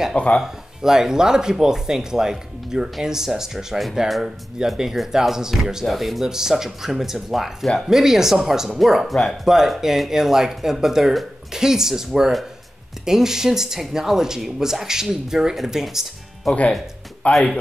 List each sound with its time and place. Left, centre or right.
0.1 s speech: left
0.4 s speech: centre
16.5 s speech: centre
17.2 s speech: left